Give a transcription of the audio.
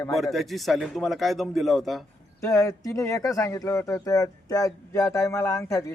बरं, त्याची सालीन तुम्हाला काय दम दिला होता? ते तिने एकच सांगितलं होतं, त्या त्या ज्या टायमाला अंगठा दिला.